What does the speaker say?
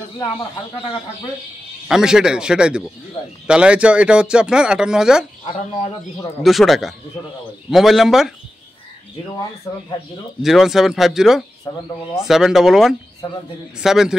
আমার হালকা টাকা থাকবে, আমি সেটাই দেবো। তাহলে এটা হচ্ছে আপনার 58,000 58,200 টাকা। 200 টাকা। 200 টাকা ভাই। Mobile number? 01750 01750 711 711 732। 73।